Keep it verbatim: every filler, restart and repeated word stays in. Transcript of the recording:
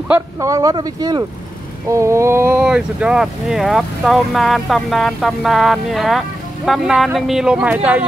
รถระวังรถนะพี่กิล โอ้ยสุดยอดนี่ครับตำนานตำนานตำนานนี่ฮะตำนานยังมีลมหายใจ